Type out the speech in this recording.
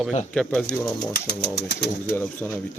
Abi kepezli olan maşallah abi. Çok güzel efsane bir.